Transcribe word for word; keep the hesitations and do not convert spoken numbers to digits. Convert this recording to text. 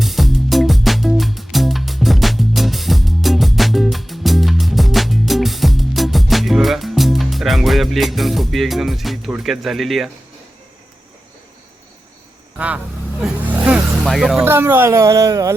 ही बघा, रांगोळी आपली एकदम सोपी, एकदम अशी थोडक्यात झालेली आहे. हा. मागे.